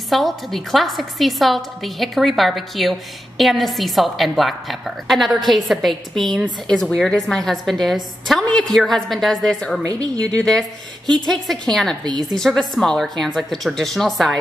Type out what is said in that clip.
Salt, the classic sea salt, the hickory barbecue, and the sea salt and black pepper. Another case of baked beans, as weird as my husband is. Tell me if your husband does this, or maybe you do this. He takes a can of these. These are the smaller cans, like the traditional size.